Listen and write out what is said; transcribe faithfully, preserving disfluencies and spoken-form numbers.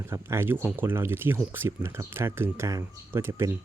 นะครับอายุของคนเราอยู่ที่ หกสิบ นะครับ ถ้ากึ่งกลางก็จะเป็น